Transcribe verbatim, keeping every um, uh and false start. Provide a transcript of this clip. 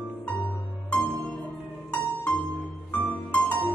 (no speech)